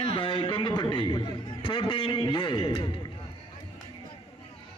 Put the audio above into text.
By Kongupatti 14-8.